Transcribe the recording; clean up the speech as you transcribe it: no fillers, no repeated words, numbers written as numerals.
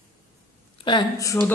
And show the